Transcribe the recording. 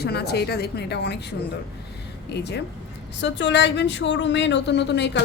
আছে। এটা দেখুন, এটা অনেক সুন্দর। এই যে, সো চলে আসবেন শোরুমে, নতুন নতুন এই।